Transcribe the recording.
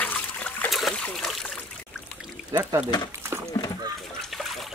একটা দিন।